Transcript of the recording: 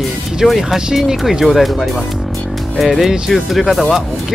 非常に走りにくい状態となります。練習する方はお気